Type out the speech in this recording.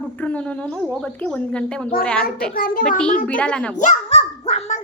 ಬಿಟ್ರು ಹೋಗೋದಕ್ಕೆ 1 ಗಂಟೆ 1:30 ಆಗುತ್ತೆ. ಬಟ್ ಈಗ ಬಿಡಲ್ಲ ನಾವು.